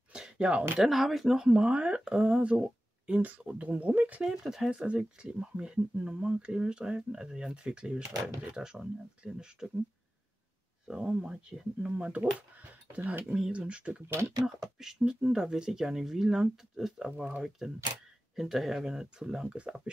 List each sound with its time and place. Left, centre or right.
0.1 s a sound: centre
0.7 s speech: centre
1.5 s speech: right
4.2 s speech: centre
4.6 s speech: right
10.9 s speech: centre
13.2 s speech: centre
13.5 s speech: right
14.6 s speech: centre